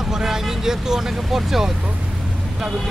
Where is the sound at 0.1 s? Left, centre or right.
Centre.